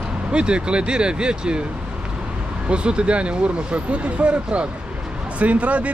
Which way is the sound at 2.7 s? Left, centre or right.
Right.